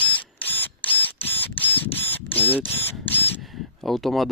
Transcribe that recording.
Vedeți? Automat.